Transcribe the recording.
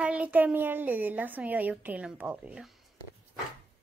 Här är lite mer lila som jag har gjort till en boll.